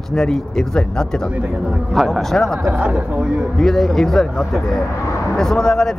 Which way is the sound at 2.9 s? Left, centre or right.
Right.